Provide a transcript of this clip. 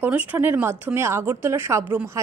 অনুষ্ঠানের মাধ্যমে আগরতলা সাবরুম হাই।